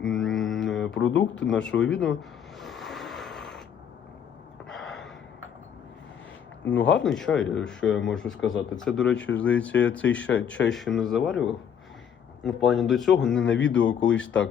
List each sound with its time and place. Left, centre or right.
0.0 s mantra: centre
0.9 s speech: left
1.5 s speech: centre
2.6 s a sound: centre
4.7 s gasp: centre
6.6 s speech: centre
12.5 s speech: centre